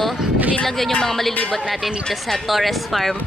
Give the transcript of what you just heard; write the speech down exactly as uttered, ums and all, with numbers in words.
Hindi lang yun yung mga malilibot natin dito sa Torres Farm.